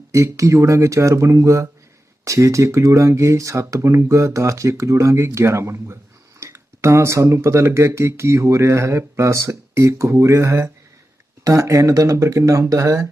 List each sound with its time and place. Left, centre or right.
0.1 s speech: right